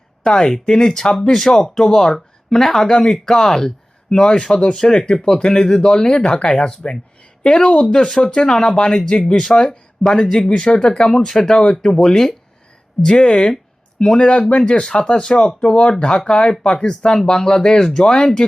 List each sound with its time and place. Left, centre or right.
0.3 s speech: left
0.9 s speech: centre
4.1 s speech: left
8.4 s speech: centre
14.2 s speech: left